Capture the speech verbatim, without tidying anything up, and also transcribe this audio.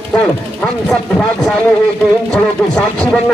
हम सब भाग्यशाली हैं कि इन क्षणों के साक्षी बनने।